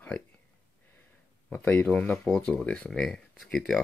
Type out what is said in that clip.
はい。またいろんなポーズをですね、つけて。